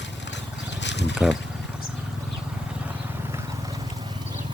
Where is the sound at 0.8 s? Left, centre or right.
Left.